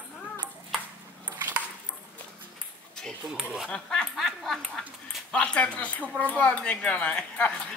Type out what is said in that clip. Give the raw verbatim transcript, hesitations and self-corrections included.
A to je trošku problém někde, ne?